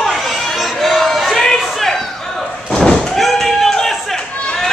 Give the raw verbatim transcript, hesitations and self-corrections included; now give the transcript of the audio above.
Jason! You need to listen!